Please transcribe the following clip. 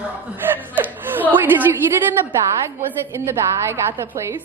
Wait, did you eat it in the bag? Was it in the bag at the place?